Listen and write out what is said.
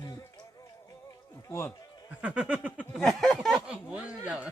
કોણ? ભૂલ જાવ.